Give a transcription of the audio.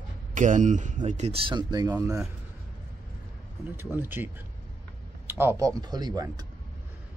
Gun. I did something on the, what did I do on the Jeep? Oh, bottom pulley went.